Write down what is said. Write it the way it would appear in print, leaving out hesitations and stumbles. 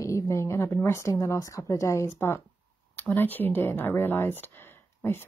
Evening, and I've been resting the last couple of days, but when I tuned in, I realised my